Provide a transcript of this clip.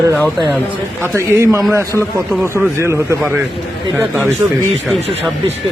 আওতায় আনছে। আচ্ছা, এই মামলায় আসলে কত বছরের জেল হতে পারে? এটা 320, 326।